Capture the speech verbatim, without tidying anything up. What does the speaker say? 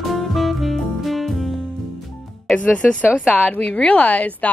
This is so sad. We realized that